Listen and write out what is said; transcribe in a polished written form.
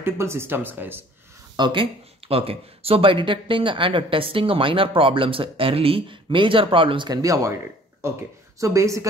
Multiple systems, guys. Okay. So by detecting and testing minor problems early, major problems can be avoided. Okay. So basically,